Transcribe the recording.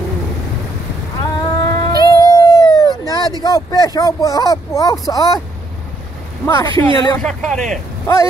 Ih, nada, igual o peixe, ó, ó, ó, ó. Machinho ali, ó. Jacaré. Aí.